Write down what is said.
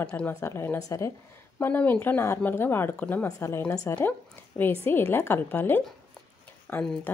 Mutton masala అయినా సరే, మనం ఇంట్లో నార్మల్గా వాడుకున్న మసాలా అయినా సరే వేసి ఇలా కలపాలి. అంతా.